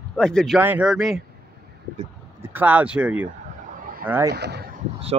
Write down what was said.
Like the giant heard me, the clouds hear you. All right? So.